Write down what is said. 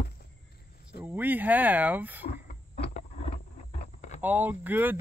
So we have all good.